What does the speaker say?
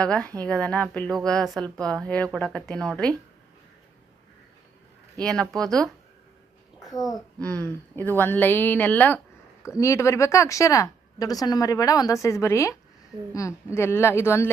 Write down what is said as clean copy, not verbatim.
ಈಗ ಅದನ್ನು ಪಿಲ್ಲುಗ ಸ್ವಲ್ಪ ಹೇಳ್ಕೊಡಕತ್ತೀನಿ ನೋಡ್ರಿ. ಏನಪ್ಪ ಅದು? ಇದು ಒಂದು ಲೈನ್ ಎಲ್ಲ ನೀಟ್ ಬರಿಬೇಕಾ ಅಕ್ಷರ? ದೊಡ್ಡ ಸಣ್ಣ ಮರಿಬೇಡ, ಒಂದೇ ಸೈಜ್ ಬರಿ. ಇದೆಲ್ಲ ಇದು ಒಂದು.